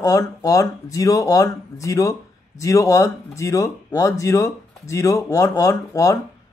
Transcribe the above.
1 1 0 1 0 0 1 0 1 0 0 1 1 1।